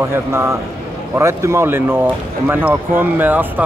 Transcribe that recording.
Og ræddu málin og menn hafa komið með allt.